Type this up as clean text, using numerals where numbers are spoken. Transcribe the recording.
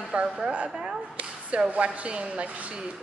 Barbara about. So watching, like, she